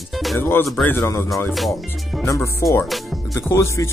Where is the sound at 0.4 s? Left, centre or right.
Left.